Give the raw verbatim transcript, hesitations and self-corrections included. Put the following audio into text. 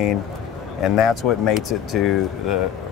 And that's what mates it to the